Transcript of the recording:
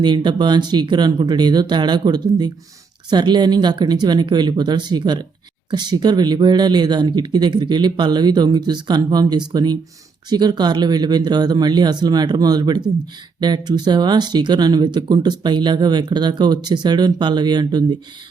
ఏంటబ్బా అని శ్రీకర్ అనుకుంటాడు. ఏదో తేడా కొడుతుంది. సర్లే అని ఇంక అక్కడి నుంచి వెనక్కి వెళ్ళిపోతాడు శ్రీకర్. ఇంకా శ్రీకర్ వెళ్ళిపోయాడా లేదా అని కిటికీ దగ్గరికి వెళ్ళి పల్లవి తొంగి చూసి కన్ఫర్మ్ చేసుకొని శ్రీకర్ కార్లో వెళ్ళిపోయిన తర్వాత మళ్ళీ అసలు మ్యాటర్ మొదలు పెడుతుంది. డాడ్ చూసావా, శ్రీకర్ నన్ను వెతుక్కుంటూ స్పైలాగా ఎక్కడ దాకా వచ్చేసాడు అని పల్లవి అంటుంది.